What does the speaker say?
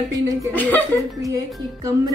पीने के लिए सिर्फ ये कि कमरे।